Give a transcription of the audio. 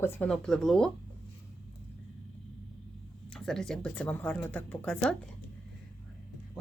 Ось воно пливло. Зараз, як би це вам гарно так показати.